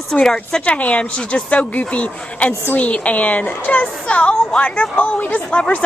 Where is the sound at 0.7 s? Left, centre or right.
Left.